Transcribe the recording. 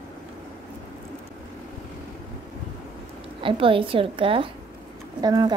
അല്പം ഒഴിച്ചു കൊടുക്കുക. ഇതൊന്ന്.